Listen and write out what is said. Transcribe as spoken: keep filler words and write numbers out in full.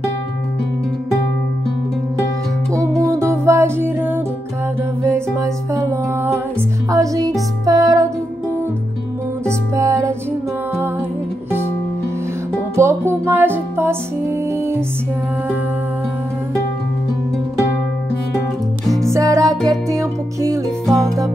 O mundo vai girando cada vez mais veloz. A gente espera do mundo, o mundo espera de nós. Um pouco mais de paciência. Será que é tempo que lhe falta?